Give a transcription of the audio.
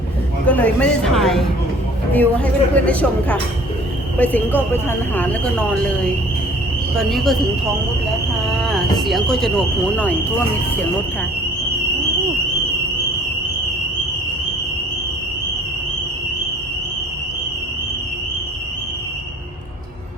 ก็เลยไม่ได้ถ่าย วิวให้เพื่อนๆได้ชมค่ะ ไปถึงก็ไปทานอาหารแล้วก็นอนเลย ตอนนี้ก็ถึงท้องรถแล้วค่ะ เสียงก็จะหนวกหูหน่อยเพราะว่ามีเสียงรถค่ะ